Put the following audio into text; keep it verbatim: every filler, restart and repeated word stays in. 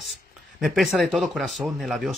Me pesa de todo corazón el adiós.